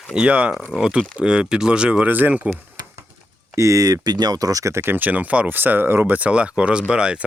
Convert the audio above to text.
Я отут підложив резинку і підняв трошки таким чином фару. Все робиться легко, розбирається.